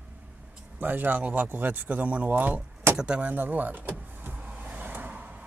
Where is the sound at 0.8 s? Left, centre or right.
Right.